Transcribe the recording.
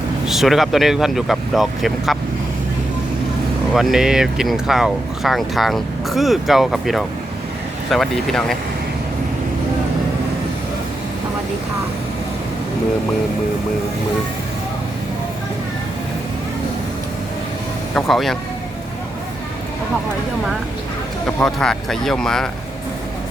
สวัสดีครับตอนนี้ทุกท่านอยู่กับดอกเข็มครับ วันนี้กินข้าวข้างทางคือเก่าครับพี่น้อง สวัสดีพี่น้องนะ สวัสดีค่ะ มือมือมือมือมือกับเขายัง กะเพราไข่เยี่ยวม้า กะเพราถาดไข่เยี่ยวม้า